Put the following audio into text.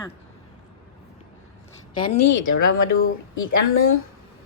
และนี่เดี๋ยวเรามาดูอีกอันนึง